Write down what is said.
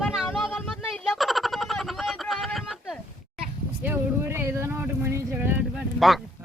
ನಾನು ಹೋಗಲ್ ಮತ್ ನಾ ಇಲ್ಲೇ ಕುಂದ್ರತೀನಿ ನೋಡು, ನೀವೇ ಇಬ್ರು ಹೋಗ್ಬೇಡ ಮತ್ತ. ಏ ಹುಡುಗರೇ, ಇದ ನೋಡ್ರಿ ಮನಿ, ಜಗಳ ಆಡ್ಬೇಡ್ರಿ.